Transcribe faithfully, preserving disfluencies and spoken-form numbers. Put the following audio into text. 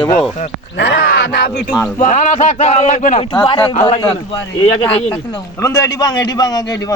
দেবো। না না না একটু না না থাক থাক, আর লাগবে না, আর লাগবে না। এই আগে খাইয়ে নি। বন্ধু, এডি বাং, এডি বাং, আগে এডি বাং।